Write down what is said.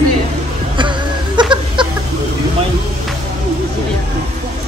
Do you mind?